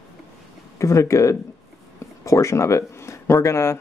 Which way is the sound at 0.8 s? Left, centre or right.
Left.